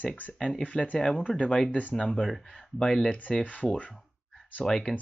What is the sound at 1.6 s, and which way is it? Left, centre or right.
Speech, left.